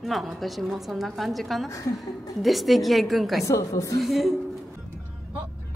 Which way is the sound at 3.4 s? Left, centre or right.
Left.